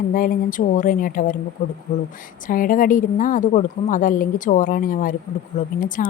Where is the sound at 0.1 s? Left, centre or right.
Left.